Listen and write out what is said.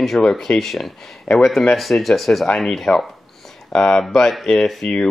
Your location and with the message that says, "I need help." But if you